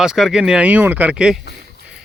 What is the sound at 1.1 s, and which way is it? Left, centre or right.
Speech, centre.